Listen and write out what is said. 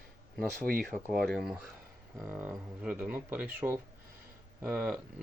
На своїх акваріумах вже давно перейшов.